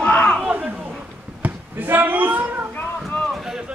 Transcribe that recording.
C'est ça, Mousse.